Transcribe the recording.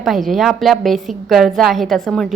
पाहिजे. ह्या आपल्या बेसिक गरजा आहेत असं म्हटलं.